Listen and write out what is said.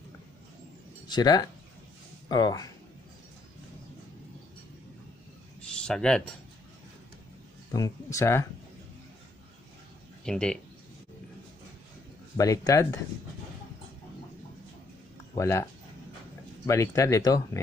Sira. Oh. Sagad. Itong isa. Hindi. Baliktad. Wala. Baliktad ito.